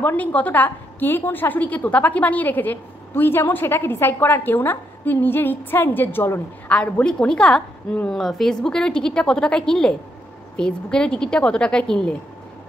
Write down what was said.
Bonding কতটা, কে কোন শাশুড়িকে তোতা পাখি বানিয়ে রেখেছে, তুই যেমন সেটাকে ডিসাইড করার কেউ না, তুই নিজের ইচ্ছায় নিজের জ্বলনে। আর বলি কণিকা, ফেসবুকের ওই টিকিটটা কত টাকায় কিনলে? ফেসবুকের ওই টিকিটটা কত টাকায় কিনলে?